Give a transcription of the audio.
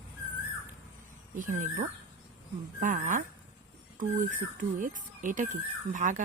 এখানে লিখবো বা 2x 2x, এটা কি ভাগ।